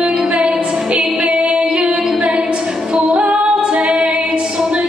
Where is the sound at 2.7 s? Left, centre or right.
Right.